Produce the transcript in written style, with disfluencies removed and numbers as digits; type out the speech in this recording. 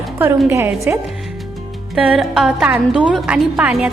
करून घ्यायचे. तर तांदूळ आणि पाण्यात.